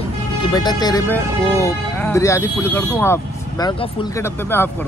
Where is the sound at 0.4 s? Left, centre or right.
Centre.